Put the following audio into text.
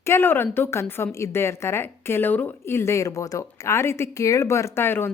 ಕೆಲವರಂತೂ confirm ಇದ್ದೇ ಇರ್ತಾರೆ, ಕೆಲವರು ಇಲ್ಲದೆ ಇರ್ಬೋದು. ಆ ರೀತಿ ಕೇಳಿ ಬರ್ತಾ ಇರುವಂಥ.